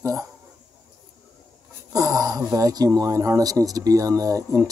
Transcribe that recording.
The vacuum line harness needs to be on the